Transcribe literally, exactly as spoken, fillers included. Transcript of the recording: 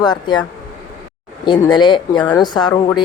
വാർത്തയാ? ഇന്നലെ ഞാനും സാറും കൂടി.